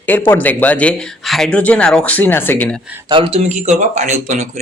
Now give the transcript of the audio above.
এরপর দেখবা যে হাইড্রোজেন আর অক্সিজেন আছে কিনা, তাহলে তুমি কি করবা, পানি উৎপন্ন করে।